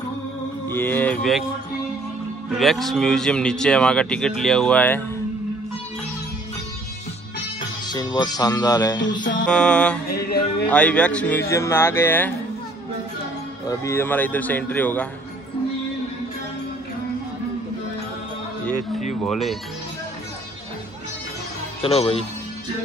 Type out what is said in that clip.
ये wax museum नीचे है, वहाँ का टिकट लिया हुआ है। सीन बहुत शानदार है। आई वैक्स म्यूजियम में आ गए हैं और अभी हमारा इधर से एंट्री होगा। ये थी भोले। चलो भाई।